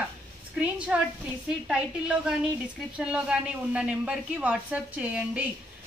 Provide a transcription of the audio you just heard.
Screen shot తీసి టైటిల్లో కానీ డిస్క్రిప్షన్లో కానీ ఉన్న నెంబర్కి వాట్సాప్ చేయండి.